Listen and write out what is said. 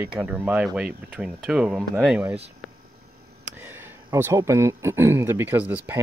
Under my weight between the two of them. But anyways, I was hoping that because this